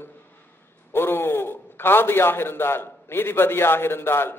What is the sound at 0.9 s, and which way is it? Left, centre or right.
A man's voice, left.